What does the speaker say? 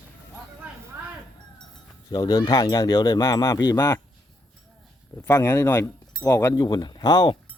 เดี๋ยวเดินทางอย่างเดียวเลยมามาพี่มา ไปฟังอย่างนิดหน่อยเว่ากันอยู่พุ่นน่ะเฮา